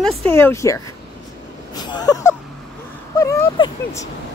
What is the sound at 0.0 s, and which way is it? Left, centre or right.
Speech, centre.